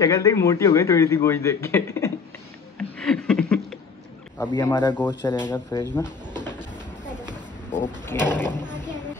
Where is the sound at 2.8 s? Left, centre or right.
Centre.